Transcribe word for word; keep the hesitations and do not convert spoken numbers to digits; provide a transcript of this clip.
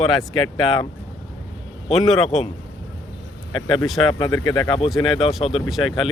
পর আজকে একটা অন্যরকম একটা বিষয় আপনাদেরকে দেখাবো, ঝিনাইদহ সদর বিষয়খালী।